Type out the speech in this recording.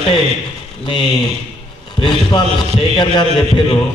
అంటే మీ ప్రిన్సిపాల్ శేఖర్ గారు చెప్పారు.